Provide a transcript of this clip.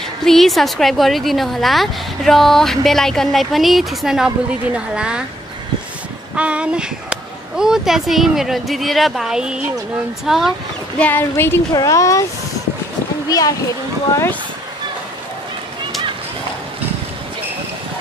Please subscribe गरिदिनु होला र bell आइकनलाई पनि थिच्न नभुलिदिनु होला। एन्ड ऊ त्यहाँ चाहिँ मेरो दिदी र भाइ हुनुहुन्छ। They are waiting for us and we are heading towards.